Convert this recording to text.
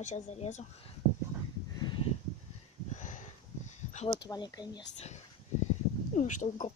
Сейчас залезу. Вот маленькое место. Ну что,